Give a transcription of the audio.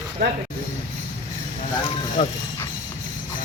Okay.